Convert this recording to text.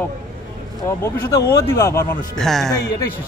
ভবিষ্যতে ও দিবা আবার মানুষকে। হ্যাঁ। এটাই।